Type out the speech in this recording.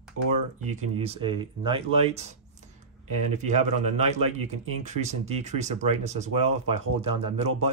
Or you can use a night light. And if you have it on the night light, you can increase and decrease the brightness as well. If I hold down that middle button.